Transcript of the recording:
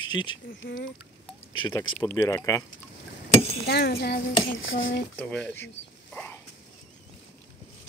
Puścić? Mhm. Czy tak z podbieraka? Dam radę tego. To weź.